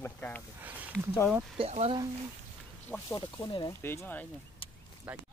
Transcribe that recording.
ចយមកតាក់បាត់ហើយបោះចូលតគុណនេះណា។ ទាញមកអីនេះដាច់។